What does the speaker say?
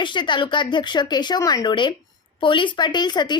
तालुकाध्यक्ष केशव मांडोडे, पोलीस पाटील सतीश.